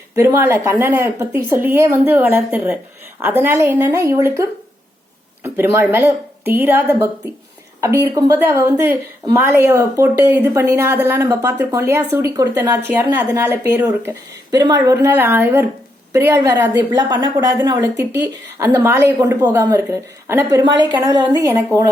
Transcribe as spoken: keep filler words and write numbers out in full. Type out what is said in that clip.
பெருமாளை கண்ணனை பத்தி சொல்லியே வந்து வளர்த்துடுறார். அதனால என்னன்னா இவளுக்கு பெருமாள் மேல தீராத பக்தி. அப்படி இருக்கும்போது அவ வந்து மாலையை போட்டு இது பண்ணினா அதெல்லாம் நம்ம பார்த்திருக்கோம் இல்லையா, சூடி கொடுத்த நாச்சியார்னு அதனால பேரும் இருக்கு. பெருமாள் ஒரு நாள் இவர் பெரியாழ்வார் அது இப்படிலாம் பண்ணக்கூடாதுன்னு அவளை திட்டி அந்த மாலையை கொண்டு போகாம இருக்கிறார். ஆனா பெருமாளே கனவுல வந்து எனக்கு.